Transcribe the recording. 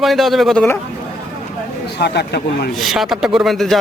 কোরবানি দেওয়া যাবে কতগুলো? 7-8টা কোরবানি। 7-8টা কোরবানিতে।